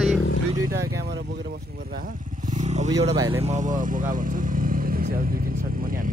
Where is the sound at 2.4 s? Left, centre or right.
Right.